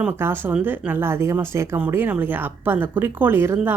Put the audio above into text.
நம்ம காசை வந்து நல்லா அதிகமாக சேர்க்க முடியும். நம்மளுக்கு அப்போ அந்த குறிக்கோள் இருந்தால்.